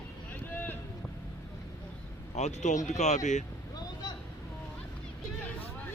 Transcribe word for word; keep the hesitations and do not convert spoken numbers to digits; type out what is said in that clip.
Hadi Tombik abi.